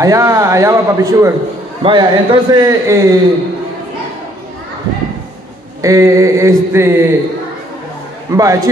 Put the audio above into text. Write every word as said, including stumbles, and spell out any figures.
Allá, allá va Papi Sugar. Vaya, entonces, eh, eh, este, vaya,